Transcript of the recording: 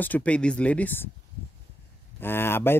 To pay these ladies. Buy.